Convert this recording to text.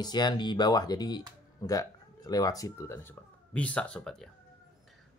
Pengisian di bawah, jadi nggak lewat situ dan sobat. Bisa sobat ya.